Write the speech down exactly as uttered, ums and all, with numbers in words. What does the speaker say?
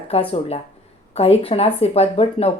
तात्काळ सोडला. काही क्षणात श्रीपाद भट नौका.